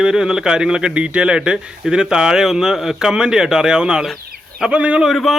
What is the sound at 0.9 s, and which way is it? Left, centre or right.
Speech, right.